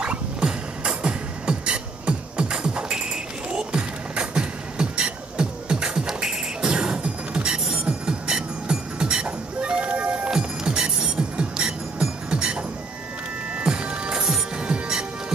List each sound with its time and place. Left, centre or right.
0.0 s beatboxing: right
7.4 s music: centre; by 10.3 s right
10.3 s music: centre